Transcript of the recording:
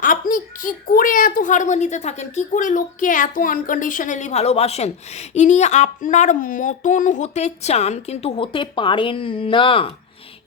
আপনি কি করে এত হারমোনিতে থাকেন, কি করে লোককে এত আনকন্ডিশনালি ভালোবাসেন? ইনি আপনার মতন হতে চান কিন্তু হতে পারেন না।